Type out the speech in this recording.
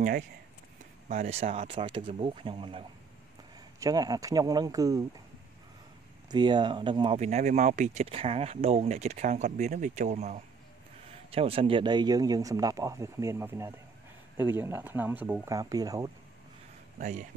ហើយបាទដោយសារអត់ស្រោចទឹកសាប៊ូខ្ញុំមិននៅអញ្ចឹងអាខ្ញុំហ្នឹងគឺវានឹងមកពីណាវាមកពីចិត្តខាងដូងអ្នកចិត្តខាងគាត់មានវាចូលមកអញ្ចឹងបើសិនជាដីយើងសម្ដាប់អស់វាគ្មានមកពីណាទេឬក៏យើងដាក់ថ្នាំសាប៊ូការពាររហូតអី។